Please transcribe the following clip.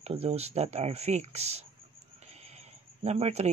To those that are fixed. Number 3.